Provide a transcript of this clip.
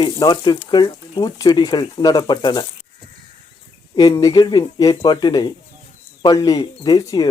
நாற்றுக்கள், பூச்செடிகள் நடப்பட்டன. இந்நிகழ்வின் ஏற்பாட்டினை பள்ளி தேசிய